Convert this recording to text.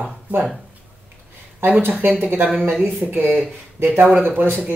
Bueno, hay mucha gente que también me dice que de Tauro que puede ser que